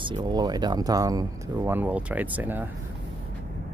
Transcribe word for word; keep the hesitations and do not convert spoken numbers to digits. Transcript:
See all the way downtown to One World Trade Center.